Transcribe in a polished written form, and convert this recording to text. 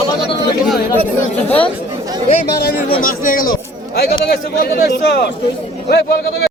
এই মারানির মাছ নিয়ে গেল। এই কত গেছে বল, কত এসছো? ওই বল কত?